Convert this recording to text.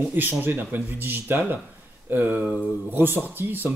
Échangé d'un point de vue digital, ressorti, somme.